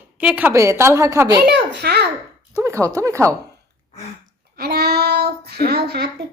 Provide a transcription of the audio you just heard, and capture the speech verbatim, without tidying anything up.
কে খাবে? তালহা খাবে। খাও। তুমি খাও, তুমি খাও। খাও খাও, হাতে।